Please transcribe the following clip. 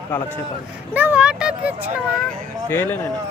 కాలక్షేపానికి. వాటర్ తెచ్చినవా? తేలేనైనా.